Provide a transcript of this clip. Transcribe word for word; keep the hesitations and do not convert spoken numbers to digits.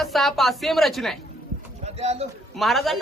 साप सेम रचना आहे महाराजांना.